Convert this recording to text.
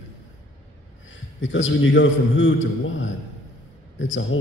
Because when you go from who to what, it's a whole